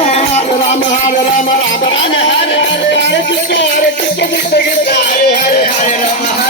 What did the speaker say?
Hare Rama Hare Rama Rama Rama Hare Hare Hare Krishna Hare Krishna Krishna Krishna Hare Hare Hare Rama.